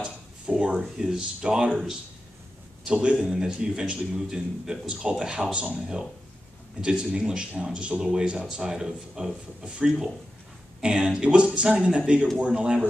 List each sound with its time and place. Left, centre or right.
0.0 s a sound: centre
0.9 s a man's voice: centre
2.8 s a man's voice: centre